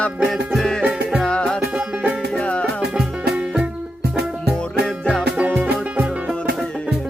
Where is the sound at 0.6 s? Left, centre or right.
Centre.